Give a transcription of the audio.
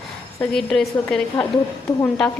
सगळे ड्रेस वगैरे धुवून टाकले.